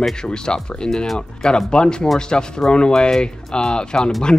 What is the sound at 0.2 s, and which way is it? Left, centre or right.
Speech, centre.